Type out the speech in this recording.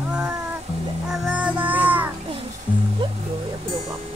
Loy,